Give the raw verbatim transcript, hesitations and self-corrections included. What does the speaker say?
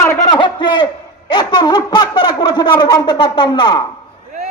করা হচ্ছে, এত লুটপাট তারা করেছে আমরা জানতে পারতাম না।